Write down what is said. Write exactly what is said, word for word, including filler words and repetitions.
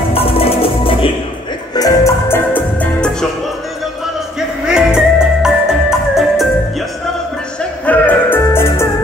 En la frente. Somos niños malos, diez mil. Ya estamos presentes.